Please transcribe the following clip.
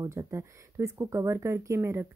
हो जाता है। तो इसको कवर करके मैं रख।